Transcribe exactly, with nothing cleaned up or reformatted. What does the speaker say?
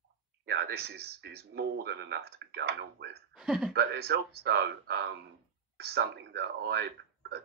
You know, this is, is more than enough to be going on with. But it's also um, something that I